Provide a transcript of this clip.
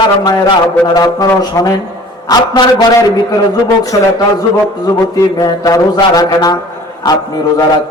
মায়েরা, বোনেরা, আপনারাও শোনেন, আপনার ঘরের ভিতরে যুবক ছেলেটা, যুবক যুবতী মেয়েটা রোজা রাখে না, আপনি রোজা রাখতে।